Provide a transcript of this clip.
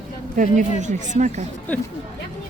Pewnie w różnych smakach.